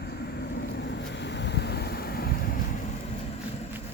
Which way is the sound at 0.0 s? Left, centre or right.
Left.